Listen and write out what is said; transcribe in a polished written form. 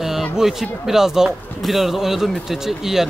Bu ekip biraz daha bir arada oynadığı müddetçe iyi yerlere